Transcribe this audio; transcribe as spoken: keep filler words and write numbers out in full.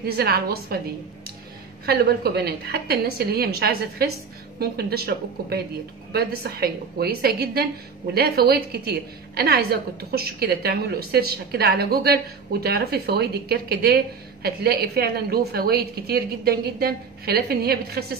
نزل على الوصفة دي. خلوا بالكم يا بنات، حتى الناس اللي هي مش عايزه تخس ممكن تشرب الكوباية دي. الكوباية دي صحية وكويسة جدا ولها فوائد كتير. أنا عايزاكم تخشوا كده تعملوا search كده على جوجل وتعرفي فوائد الكركديه، هتلاقي فعلا له فوائد كتير جدا جدا، خلاف ان هي بتخسس.